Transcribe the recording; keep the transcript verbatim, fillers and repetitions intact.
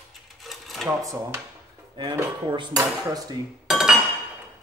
Chop saw, and of course my trusty